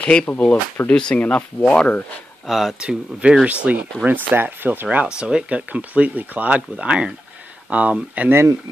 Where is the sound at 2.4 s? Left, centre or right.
Centre.